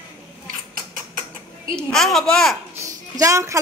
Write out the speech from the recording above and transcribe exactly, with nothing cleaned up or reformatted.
আহ, হ'ব, যাওঁ।